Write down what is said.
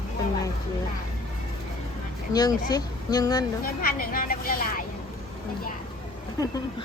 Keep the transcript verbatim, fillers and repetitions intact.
เป็นไงเจ๊ ยิงสิยิงเงินดู เงินพันหนึ่งน่าได้ละลาย